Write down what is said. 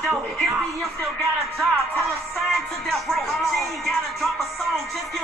Though his BM still got a job, tell her sign to death row. She ain't gotta drop a song, just give.